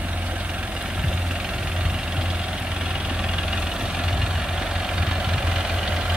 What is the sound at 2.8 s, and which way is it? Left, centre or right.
Vehicle, centre.